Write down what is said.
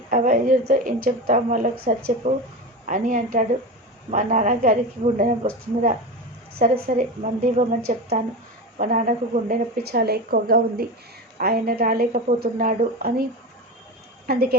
ఆ వైద్యుడితో ఏం చెప్తావు మళ్ళీ ఒకసారి చెప్పు అని అంటాడు. మా నాన్నగారికి గుండె నొప్పి వస్తుందిరా. సరే సరే మందు ఇవ్వమని చెప్తాను. మా నాన్నకు గుండె నొప్పి చాలా ఎక్కువగా ఉంది, ఆయన రాలేకపోతున్నాడు అని అందుకే.